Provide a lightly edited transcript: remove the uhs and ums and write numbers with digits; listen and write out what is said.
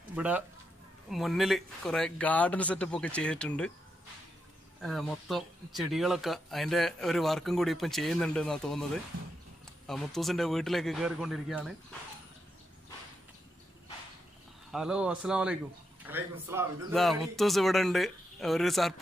ഇവിടെ മുന്നിൽ കുറേ ഗാർഡൻ സെറ്റപ്പ് ഒക്കെ ചെയ്തിട്ടുണ്ട്. മൊത്തം ചെടികളൊക്കെ അതിന്റെ ഒരു വർക്കും കൂടി ഇപ്പം ചെയ്യുന്നുണ്ട് എന്നാണ് തോന്നുന്നത്. മുത്തൂസിന്റെ വീട്ടിലേക്ക് കയറിക്കൊണ്ടിരിക്കുകയാണ്. ഹലോ, അസ്സലാമു അലൈക്കും. ഇതാ മുത്തൂസ് ഇവിടെ ഉണ്ട്. ഒരു.